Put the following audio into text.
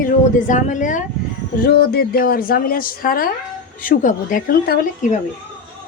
রোদে দেওয়ার ঝামেলা ছাড়া শুকাবো। দেখুন তাহলে কিভাবে।